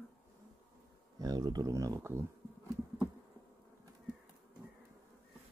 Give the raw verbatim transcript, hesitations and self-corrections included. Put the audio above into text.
Yavru durumuna bakalım.